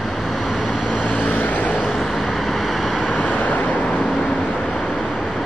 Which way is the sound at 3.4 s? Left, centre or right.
Left.